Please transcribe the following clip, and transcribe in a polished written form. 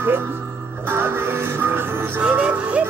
Hit.